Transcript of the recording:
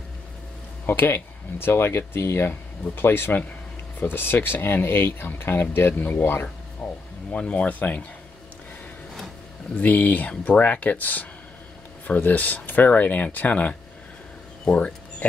Okay, until I get the replacement for the 6N8, I'm kind of dead in the water. Oh, and one more thing. The brackets for this ferrite antenna were